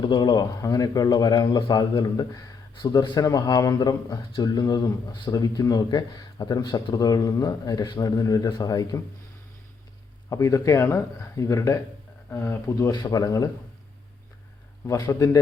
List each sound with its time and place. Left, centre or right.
0.0 s speech: left
0.6 s a man's voice: left
3.2 s speech: left
10.2 s speech: left
12.9 s speech: left